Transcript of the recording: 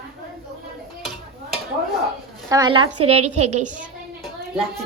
તમારી લાપસી રેડી થઈ ગઈ છે. લાપસી.